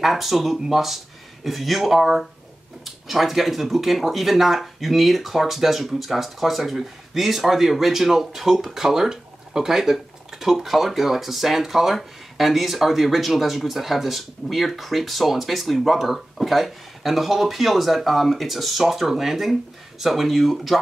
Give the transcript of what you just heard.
Absolute must if you are trying to get into the boot game, or even not, you need Clarks Desert Boots, guys. Clarks Desert Boots. These are the original taupe colored, okay? The taupe colored, they're like a sand color. And these are the original desert boots that have this weird crepe sole. And it's basically rubber, okay? And the whole appeal is that it's a softer landing, so that when you drop